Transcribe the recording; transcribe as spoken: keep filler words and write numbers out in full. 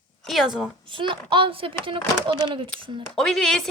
İyi o zaman. Şunu al sepetine koy, odana götür şunları. O benim en